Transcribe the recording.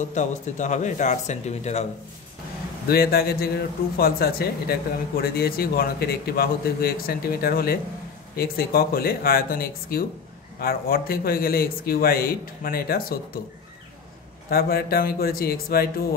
দূরত্বে অবস্থিত হবে, এটা 8 সেন্টিমিটার হবে। দুইয়ের দাগের যেগুলো ট্রু ফলস আছে, এটা একটা আমি করে দিয়েছি। ঘনকের একটি বাহুর দৈর্ঘ্য x centimetre হলে, এক্স একক হলে আয়তন এক্স কিউব, আর অর্ধেক হয়ে গেলে x cube by 8, মানে এটা সত্য। তারপর একটা আমি করেছি x by 2।